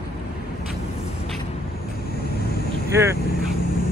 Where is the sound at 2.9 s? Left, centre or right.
Centre.